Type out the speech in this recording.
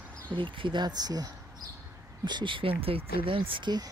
Likwidację mszy świętej trydenckiej.